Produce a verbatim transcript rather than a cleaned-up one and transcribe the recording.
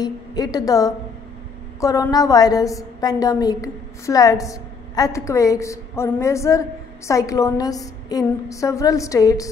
It the coronavirus pandemic, floods, earthquakes, or major cyclones in several states.